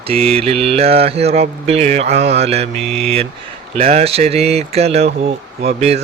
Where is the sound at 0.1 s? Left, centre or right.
Right.